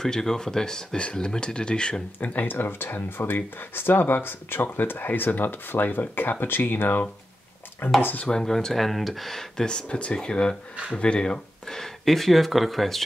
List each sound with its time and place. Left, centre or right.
0.0 s speech: centre
2.1 s speech: left
2.4 s speech: left
8.3 s speech: centre
12.0 s speech: centre